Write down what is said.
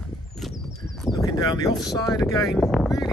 Looking down the offside again, really